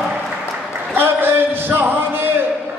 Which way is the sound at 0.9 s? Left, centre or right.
Right.